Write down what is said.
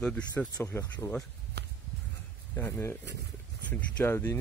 Düşsə çox yaxşı olar. Yəni çünki gəldiyiniz.